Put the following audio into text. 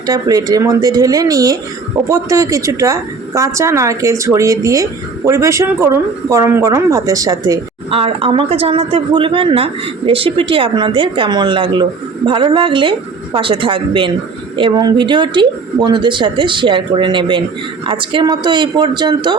একটা প্লেটের মধ্যে ঢেলে নিয়ে ওপর থেকে কিছুটা কাঁচা নারকেল ছড়িয়ে দিয়ে পরিবেশন করুন গরম গরম ভাতের সাথে। আর আমাকে জানাতে ভুলবেন না রেসিপিটি আপনাদের কেমন লাগলো। ভালো লাগলে পাশে থাকবেন এবং ভিডিওটি বন্ধুদের সাথে শেয়ার করে নেবেন। আজকের মতো এই পর্যন্ত।